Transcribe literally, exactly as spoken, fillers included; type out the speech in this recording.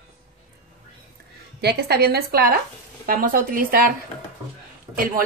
Ya que está bien mezclada, vamos a utilizar el molino.